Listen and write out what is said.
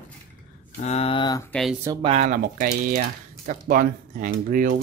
Cây số 3 là một cây carbon hàng Rio.